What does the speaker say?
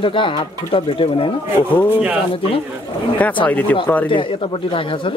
कहाँ हात खुट्टा भेट्यो भने हैन। ओहो, कहाँ छ अहिले त्यो प्रहरीले? यतापट्टि राखेको छ।